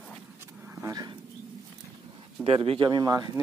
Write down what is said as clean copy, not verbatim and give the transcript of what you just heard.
আর 1.5 বিঘা আমি মাল।